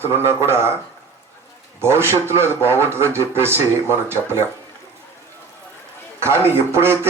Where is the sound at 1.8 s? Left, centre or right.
Right.